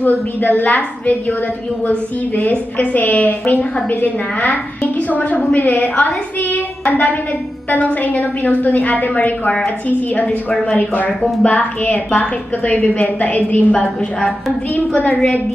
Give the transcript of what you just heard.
Will be the last video that you will see this kasi may nakabili na. Thank you so much sa bumili. Honestly, ang dami nagtanong sa inyo nung pinost to ni Ate Maricar at cc_Maricar kung bakit ko to ibebenta, eh dream bag ko siya. Ang dream ko na red.